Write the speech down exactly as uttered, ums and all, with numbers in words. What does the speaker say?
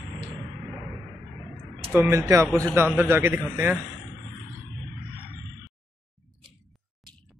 तो मिलते हैं आपको सीधा अंदर जाके दिखाते हैं।